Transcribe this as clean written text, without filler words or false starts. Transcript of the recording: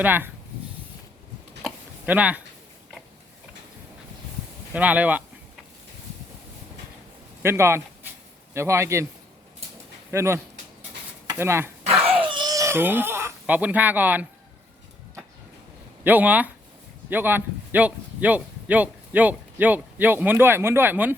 ขึ้นมา ขึ้นมา ขึ้นมาเลยวะ ขึ้นก่อน เดี๋ยวพ่อให้กิน ขึ้นบน ขึ้นมา สูง ขอบคุณค่าก่อน โยกหัว โยกก่อน โยก โยก โยก โยก โยก โยก หมุนด้วย หมุนด้วย หมุน